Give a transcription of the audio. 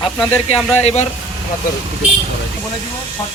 আপনাদেরকে আমরা এবার বলে দিব।